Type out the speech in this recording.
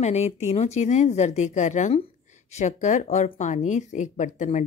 मैंने तीनों चीज़ें, जर्दे का रंग, शक्कर और पानी एक बर्तन में।